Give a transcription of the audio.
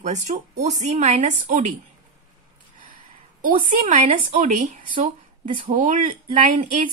Equals to OC minus OD. OC minus OD, so this whole line is